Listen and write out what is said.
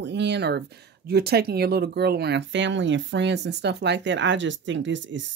in, or if you're taking your little girl around family and friends and stuff like that. I just think this is